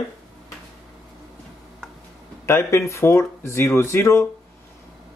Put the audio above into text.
Type in 400.